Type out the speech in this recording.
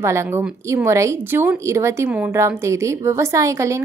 வழங்கும். இம்முறை ஜூன் 23ஆம் தேதி விவசாயிகளின்.